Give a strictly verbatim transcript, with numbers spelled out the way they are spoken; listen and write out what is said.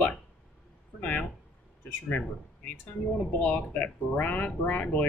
But for now, just remember, anytime you want to block that bright, bright glare,